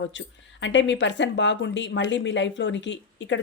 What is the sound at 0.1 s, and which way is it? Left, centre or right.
Speech, left.